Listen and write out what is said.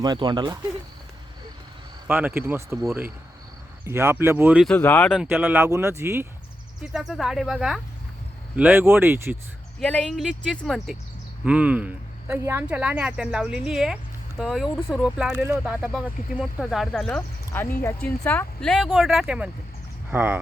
माझ्या तोंडाला. पहा ना किती मस्त बोर आहे. ह्या आपल्या बोरीचं झाड आणि त्याला लागूनच ही चिचाचं झाड आहे बघा. लय गोड आहे चीच. याला इंग्लिश चीच म्हणते. तर ही आमच्या लहान आत्याने लावलेली आहे. तर एवढं रोप लावलेलं होतं, आता बघा किती मोठं झाड झालं. आणि ह्या चिंचा लय गोड राहते म्हणते. हा.